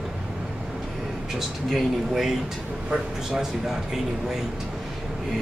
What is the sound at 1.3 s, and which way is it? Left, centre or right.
Speech, centre.